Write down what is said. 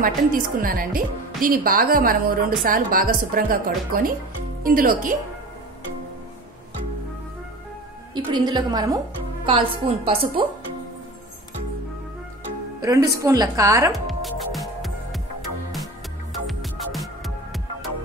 Mutton తీసుకున్నానండి. దీన్ని బాగా మనము 2 సార్లు బాగా శుభ్రంగా కడుక్కొని ఇందులోకి మనము 1/4 స్పూన్ పసుపు, 2 స్పూన్ల కారం,